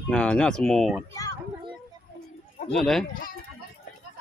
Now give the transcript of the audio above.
Nah, nya semut. Nya deh.